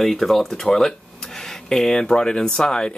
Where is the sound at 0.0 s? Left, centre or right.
Centre.